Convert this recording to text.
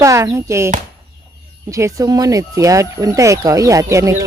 Ba hả chị? Chị số muốn được chị vấn đề có ý tiền này.